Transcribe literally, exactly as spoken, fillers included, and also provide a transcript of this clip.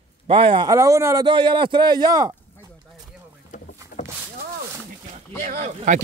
Vaya, a la una, a las dos y a las tres, ya. Aquí.